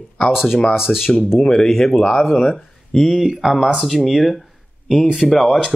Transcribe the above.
Alça de massa estilo boomer aí, regulável, né? E a massa de mira em fibra ótica.